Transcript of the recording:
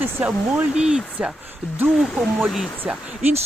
Моліться, духом моліться.